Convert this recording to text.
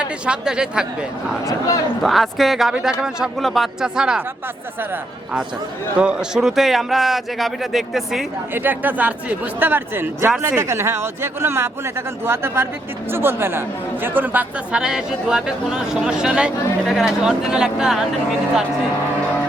সব দেশেই থাকবে। আচ্ছা, তো আজকে গাভী দেখাবেন সবগুলো বাচ্চা ছাড়া? সব বাচ্চা ছাড়া। আচ্ছা, তো শুরুতেই আমরা যে গাভীটা দেখতেছি, এটা একটা জার্সি, বুঝতে পারছেন? যে কোনো জার্সি? দেখেন, হ্যাঁ, ও যে কোনো মা বোন এটা দোয়াতে পারবে, কিচ্ছু বলবে না। যে কোনো বাচ্চা ছাড়াই এসে দোয়াবে, কোনো সমস্যা নাই। এটা অরিজিনাল একটা 100 মিনি জার্সি।